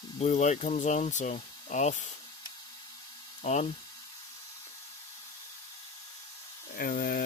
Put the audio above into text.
Blue light comes on, so off, on. And